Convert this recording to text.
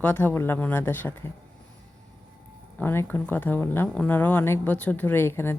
কথা বললাম ওনাদের সাথে, অনেকক্ষণ কথা বললাম। ওনারাও অনেক বছর ধরে এখানে।